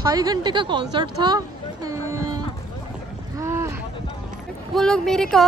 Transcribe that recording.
2.5 घंटे का कॉन्सर्ट था। वो लोग मेरे।